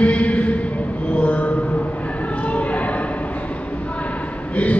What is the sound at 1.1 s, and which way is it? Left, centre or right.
Mantra, left.